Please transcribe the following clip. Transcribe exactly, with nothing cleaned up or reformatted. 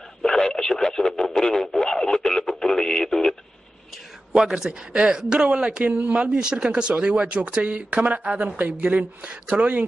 Marka shirkaasina burburin unbuu ahaa, ummadda la burburinaya iyo dowladda. Waa gartay, Garowe, laakiin maalmihii shirkan ka socday waa joogtay, kamana aadan qaybgelin talooyin.